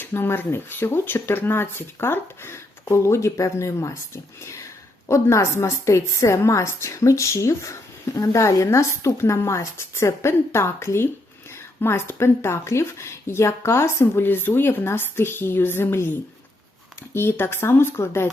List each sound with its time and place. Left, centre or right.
0.0 s a woman's voice: left
17.2 s speech: left